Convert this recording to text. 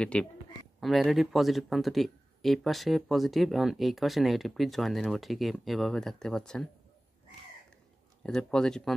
Negative. আমরা LED positive প্রান্তটি এই পাশে পজিটিভ এবং এই পাশে নেগেটিভটি জয়েন দিয়ে নেব, ঠিক এভাবে দেখতে পাচ্ছেন। এদের পজিটিভ।